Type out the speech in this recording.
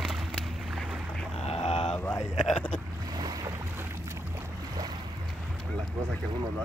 Ah, vaya. Las cosas que uno lo